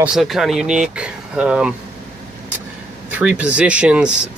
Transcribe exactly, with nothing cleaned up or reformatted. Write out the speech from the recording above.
Also kind of unique, um, three positions.